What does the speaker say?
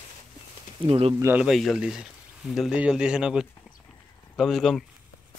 ढूंढो बिलाल भाई जल्दी से, जल्दी जल्दी से ना कुछ कम से कम।